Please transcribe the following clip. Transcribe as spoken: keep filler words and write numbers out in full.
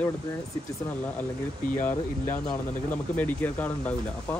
ഇവിടുത്തെ സിറ്റിസൺ അല്ല, അല്ലെങ്കിൽ പി ആർ ഇല്ല എന്നാണെന്നുണ്ടെങ്കിൽ നമുക്ക് മെഡിക്കെയർ കാർഡ് ഉണ്ടാവില്ല. അപ്പോൾ.